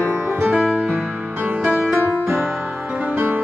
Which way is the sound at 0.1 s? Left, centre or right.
Right.